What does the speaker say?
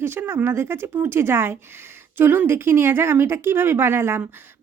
আপনাদের কাছে পৌঁছে যায়। চলুন দেখে নেওয়া যাক আমি এটা কীভাবে বানালাম।